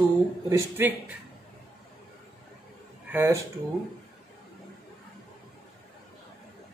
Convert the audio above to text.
To restrict, has to.